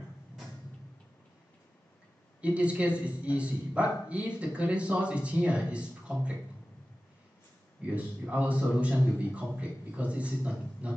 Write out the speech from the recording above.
In this case, it's easy, but if the current source is here, it's complex. Yes, our solution will be complex because this is not.